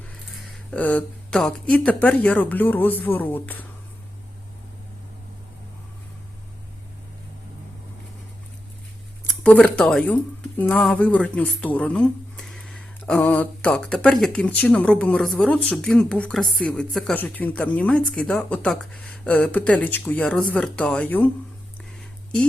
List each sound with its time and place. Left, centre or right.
0.7 s speech: centre
9.2 s speech: centre